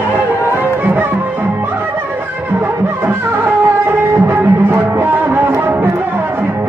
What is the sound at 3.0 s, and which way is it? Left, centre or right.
Music, right.